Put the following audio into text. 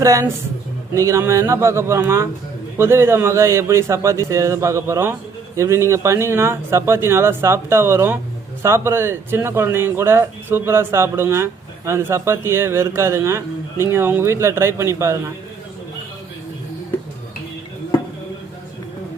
Friends, இன்றைக்கி நம்ம என்ன பார்க்க போகிறோமா, புதுவிதமாக எப்படி சப்பாத்தி செய்கிறது பார்க்க போகிறோம். இப்படி நீங்கள் பண்ணிங்கன்னா சப்பாத்தி நல்லா சாஃப்டாக வரும். சாப்பிட்ற சின்ன குழந்தைங்க கூட சூப்பராக சாப்பிடுங்க. அந்த சப்பாத்தியை வெறுக்காதுங்க. நீங்கள் உங்கள் வீட்டில் ட்ரை பண்ணி பாருங்கள்.